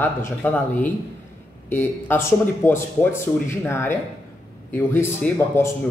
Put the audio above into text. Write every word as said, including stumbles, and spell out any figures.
Já está na lei. E a soma de posse pode ser originária, eu recebo a posse do meu